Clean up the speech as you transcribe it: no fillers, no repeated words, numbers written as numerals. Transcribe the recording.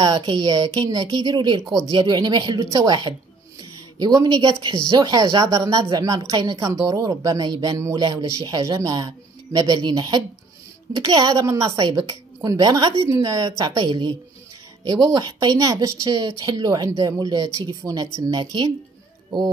كاين كيديروا ليه الكود ديالو، يعني ما يحلو حتى واحد. ايوا ملي قالت حجه وحاجه درنا زعما بقينا كندورو ربما يبان مولاه ولا شي حاجة، ما بان لينا حد. قلت لها هذا من نصيبك، كون بان غادي تعطيه ليه. ايوا وحطيناه باش تحلو عند مول التليفونات تماكين.